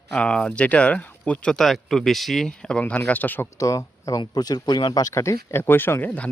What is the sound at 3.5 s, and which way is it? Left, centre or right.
Speech, left.